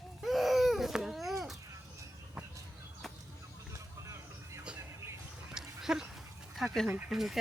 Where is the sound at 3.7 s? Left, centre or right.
Right.